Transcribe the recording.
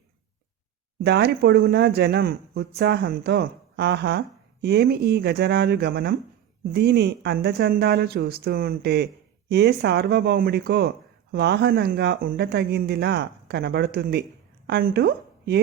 దారి పొడుగునా జనం ఉత్సాహంతో, ఆహా, ఏమి ఈ గజరాజు గమనం, దీని అందచందాలు చూస్తూ ఉంటే ఏ సార్వభౌముడికో వాహనంగా ఉండతగిందిలా కనబడుతుంది అంటూ.